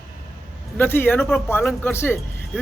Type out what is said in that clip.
નથી, એનું પણ પાલન કરશે.